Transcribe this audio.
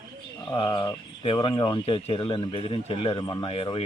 తీవ్రంగా ఉంచే చర్యలను బెదిరించి వెళ్ళారు మొన్న 20.